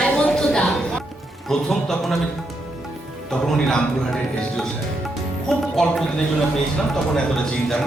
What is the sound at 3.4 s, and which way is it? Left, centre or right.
Speech, centre.